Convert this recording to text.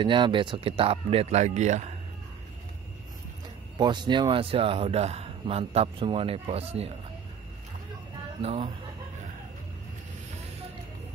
Besok kita update lagi ya. Posnya masih udah mantap semua nih posnya. No.